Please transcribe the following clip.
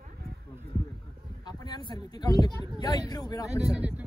आपण या ना सर्व ते काढून घेतले. या इकडे उभे राहा आपण सर्व.